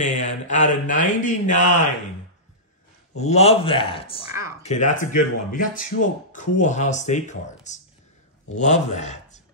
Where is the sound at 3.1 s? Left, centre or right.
Left.